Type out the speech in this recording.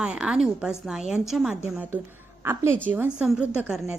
आणि उपासना यांच्या माध्यमातून आपले जीवन समृद्ध करण्याचा.